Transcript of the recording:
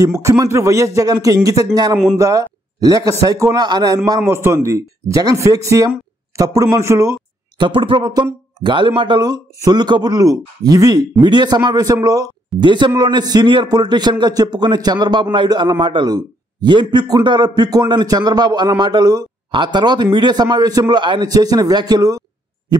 ఈ ముఖ్యమంత్రి వైఎస్ జగన్ కి ఇంగిత జ్ఞానం ఉందా లేక సైకోనా అనే అనుమానం వస్తోంది. జగన్ ఫేక్ సీఎం, తప్పుడు మనుషులు, తప్పుడు ప్రభుత్వం, గాలి మాటలు, సొల్లు కబుర్లు. ఇవి మీడియా సమావేశంలో దేశంలోనే సీనియర్ పొలిటీషియన్ గా చెప్పుకునే చంద్రబాబు నాయుడు అన్న మాటలు. ఏం పీక్కుంటారో పీక్కోండని చంద్రబాబు అన్న మాటలు. ఆ తర్వాత మీడియా సమావేశంలో ఆయన చేసిన వ్యాఖ్యలు.